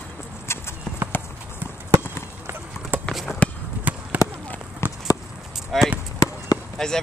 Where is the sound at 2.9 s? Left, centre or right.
Right.